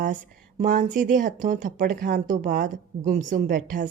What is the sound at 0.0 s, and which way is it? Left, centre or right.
Speech, right.